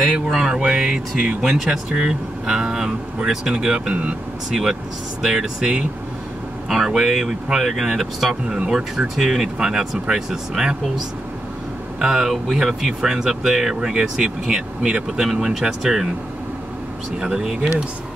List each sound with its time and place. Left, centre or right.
0.0 s speech: centre
8.5 s speech: right
8.7 s speech: centre
12.0 s speech: centre
17.2 s speech: centre